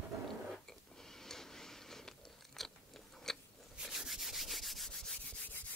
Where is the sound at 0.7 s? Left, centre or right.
Centre.